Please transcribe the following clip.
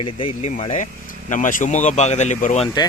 ಹೇಳಿದ್ದೆ, ಇಲ್ಲಿ ಮಳೆ ನಮ್ಮ ಶಿವಮೊಗ್ಗ ಭಾಗದಲ್ಲಿ ಬರುವಂತೆ.